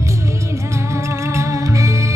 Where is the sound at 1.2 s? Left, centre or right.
Right.